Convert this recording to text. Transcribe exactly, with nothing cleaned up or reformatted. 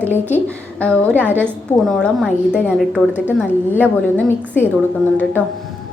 അതിലേക്ക് ഒരു അര സ്പൂണോളം മൈദ ഞാൻ ഇട്ട് കൊടുത്തിട്ട് നല്ലപോലെ ഒന്ന് മിക്സ് ചെയ്ത് കൊടുക്കുന്നുണ്ട് കേട്ടോ.